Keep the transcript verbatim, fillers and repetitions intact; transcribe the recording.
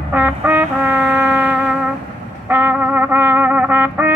(no speech)